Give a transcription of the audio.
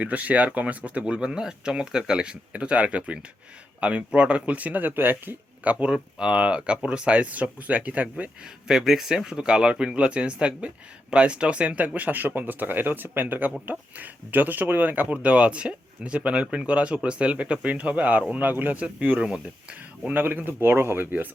ভিডিওটা share comments করতে ভুলবেন না। চমৎকার কালেকশন। এটা হচ্ছে আরেকটা প্রিন্ট। আমি পুরোটা খুলছি না, যেহেতু একই কাপড়ের সাইজ সব কিছু একই থাকবে, ফেব্রিক সেম, শুধু কালার প্রিন্টগুলো চেঞ্জ থাকবে। প্রাইসটাও সেম থাকবে 750 টাকা। এটা হচ্ছে প্যান্টের কাপড়টা, যথেষ্ট পরিমাণে কাপড় দেওয়া আছে, নিচে প্যানেল প্রিন্ট করা আছে, উপরে সেলফ একটা প্রিন্ট হবে। আর ওড়নাগুলি হচ্ছে পিওরের মধ্যে, ওড়নাগুলি কিন্তু বড় হবে বিয়ার্স।